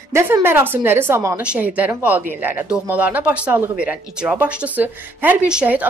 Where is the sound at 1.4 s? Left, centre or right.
Centre.